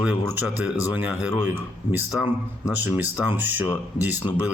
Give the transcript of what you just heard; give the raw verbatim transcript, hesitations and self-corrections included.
Вручати звання героїв містам, нашим містам, що дійсно били.